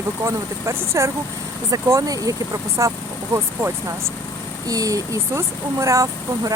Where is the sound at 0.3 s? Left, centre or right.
Right.